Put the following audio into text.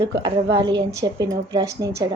అరవాలి అని చెప్పి నువ్వు ప్రశ్నించడం.